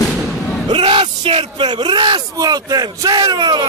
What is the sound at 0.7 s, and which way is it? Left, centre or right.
Bellow, right.